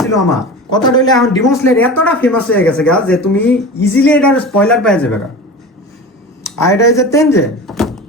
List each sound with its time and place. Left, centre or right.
0.3 s speech: centre
6.4 s speech: centre